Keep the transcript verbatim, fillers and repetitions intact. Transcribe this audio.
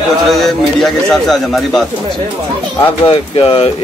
पहुंच रही है मीडिया के हिसाब से आज हमारी बात पहुंची। आप।